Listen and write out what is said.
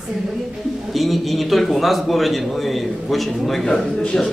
И не только у нас в городе, но и в очень многих.